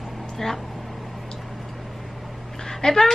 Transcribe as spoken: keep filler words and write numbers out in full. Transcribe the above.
Sarap. Ay, parang